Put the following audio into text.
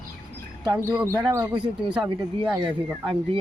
তা আমি তো বেড়াবার কইছি, তুমি চাবিটা দিয়ে আইয়া ফিরো, আমি দিয়ে।